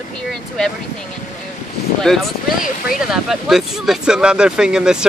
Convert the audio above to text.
Disappear into everything, and it was just like, I was really afraid of that. But once you let go, That's another thing in the